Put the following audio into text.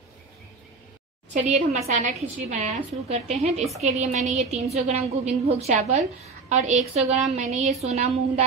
चलिए हम मसाला खिचड़ी बनाना शुरू करते हैं। तो इसके लिए मैंने ये 300 ग्राम गोविंद भोग चावल और 100 ग्राम मैंने ये सोना मूंग।